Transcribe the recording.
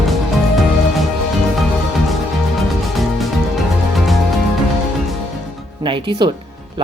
ในที่สุดเร